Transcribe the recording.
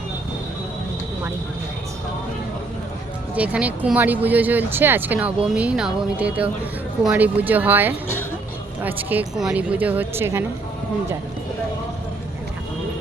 যেখানে কুমারী পুজো চলছে। আজকে নবমী, নবমীতে তো কুমারী পুজো হয়, তো আজকে কুমারী পুজো হচ্ছে এখানে। যাই।